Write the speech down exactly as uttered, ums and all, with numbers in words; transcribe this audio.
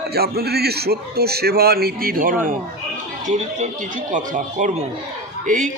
আচ্ছা, আপনাদের এই যে সত্য, সেবা, নীতি, ধর্ম, চরিত্র কিছু কথা, কর্ম, এই।